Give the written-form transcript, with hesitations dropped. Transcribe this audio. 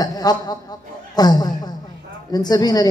حق. انتبهنا.